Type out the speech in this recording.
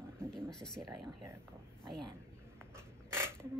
Hindi masisira yung hair ko. Ayan.